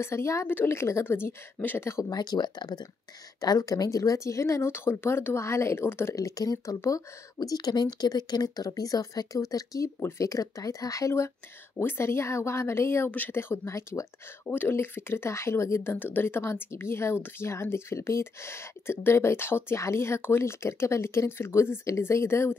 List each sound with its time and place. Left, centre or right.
0.0 s speech: left
2.0 s speech: left
3.3 s speech: left
6.1 s speech: left
7.3 s speech: left
10.0 s speech: left
14.4 s speech: left
15.9 s speech: left